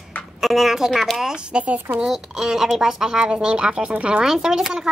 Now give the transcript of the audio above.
And then I take my blush. This is Clinique, and every blush I have is named after some kind of wine. So we're just going to call